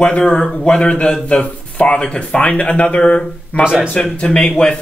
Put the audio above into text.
Whether the father could find another mother to mate with,